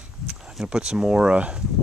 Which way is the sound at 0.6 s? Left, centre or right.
Centre.